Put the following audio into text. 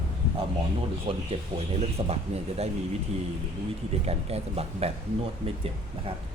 หมอนวดหรือคนเจ็บป่วยในเรื่องสะบักเนี่ยจะได้มีวิธีหรือรู้วิธีในการแก้สะบักแบบนวดไม่เจ็บนะครับ